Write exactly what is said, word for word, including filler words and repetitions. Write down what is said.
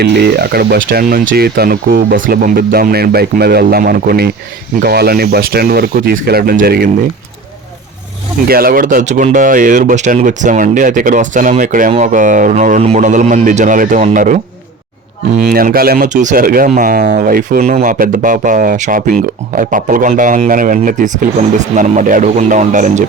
వెళ్ళి అక్కడ bus stand నుంచి తణుకు బస్సులో పంపిద్దాం, నేను బైక్ మీద వెళ్దాం అనుకుని ఇంకా వాళ్ళని బస్ స్టాండ్ వరకు తీసుకెళ్ళడం జరిగింది. ఇంకా ఎలా కూడా తలుచుకుంటా ఏలూరు బస్ స్టాండ్కి వచ్చామండి. అయితే ఇక్కడ వస్తానేమో, ఇక్కడేమో ఒక రెండు రెండు మూడు వందల మంది జనాలు అయితే ఉన్నారు. ఉమ్, వెనకాలేమో చూసారుగా మా వైఫ్ను మా పెద్ద పాప షాపింగ్, అది పప్పలు కొంటానంగానే వెంటనే తీసుకెళ్ళి కొనిపిస్తుంది అనమాట, ఏడవకుండా ఉంటారని చెప్పి.